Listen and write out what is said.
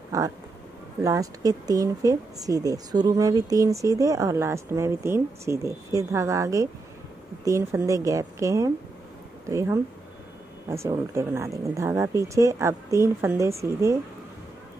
और लास्ट के 3 फिर सीधे, शुरू में भी 3 सीधे और लास्ट में भी 3 सीधे। फिर धागा आगे, 3 फंदे गैप के हैं तो ये हम ऐसे उल्टे बना देंगे। धागा पीछे, अब 3 फंदे सीधे।